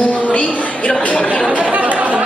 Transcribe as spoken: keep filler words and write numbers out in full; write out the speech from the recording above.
물이 이렇게 이렇게.